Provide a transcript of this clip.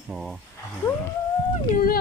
อ๋อ ไม่รู้เรื่อง